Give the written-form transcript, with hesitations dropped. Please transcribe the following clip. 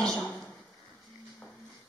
Jambes.